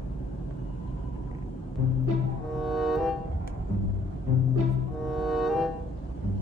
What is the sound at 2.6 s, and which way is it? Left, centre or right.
Music, centre.